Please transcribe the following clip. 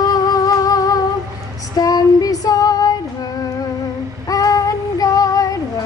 Stand beside her and guide her.